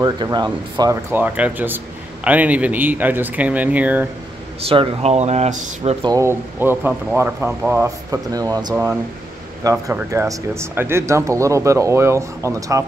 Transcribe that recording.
Work around 5 o'clock. I didn't even eat. I just came in here, started hauling ass, ripped the old oil pump and water pump off, put the new ones on, valve cover gaskets. I did dump a little bit of oil on the top.